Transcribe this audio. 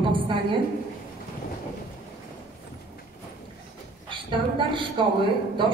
Powstanie. Sztandar szkoły do